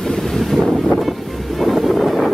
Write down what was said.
(no speech)